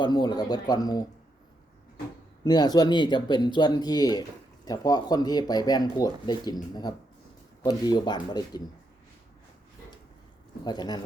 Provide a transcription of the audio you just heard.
อนหมู่แล้วก็เบิดก่อนหมู่ เนื้อส่วนนี้จะเป็นส่วนที่เฉพาะคนที่ไปแบ่งโพดได้กินนะครับ คนที่อยู่บ้านไม่ได้กิน เพราะฉะนั้น